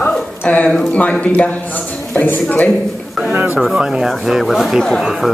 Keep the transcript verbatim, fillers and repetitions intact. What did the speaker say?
um, might be best, basically. So we're finding out here whether people prefer